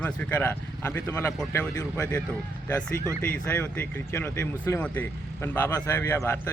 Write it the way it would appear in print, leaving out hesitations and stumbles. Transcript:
स्वीकारा, आम्ही तुम्हाला कोट्यवधी रुपये देतो. त्या शीख होते, ईसाई होते, ख्रिश्चन होते, मुस्लिम होते, पण बाबासाहेब या भारतात.